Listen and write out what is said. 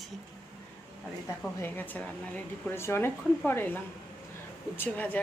আর এই দেখো হয়ে গেছে রান্না, রেডি করেছি। অনেকক্ষণ পরে এলাম। উচ্ছে ভাজা।